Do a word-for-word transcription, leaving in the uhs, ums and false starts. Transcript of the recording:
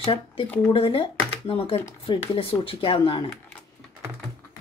വർഷത്തിൽ കൂടുതൽ നമുക്ക് ഫ്രിഡ്ജിൽ സൂക്ഷിക്കാവുന്നതാണ്.